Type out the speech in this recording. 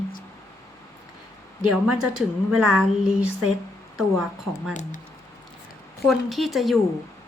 เดี๋ยวมันจะถึงเวลา reset ตัวของมัน คนที่จะอยู่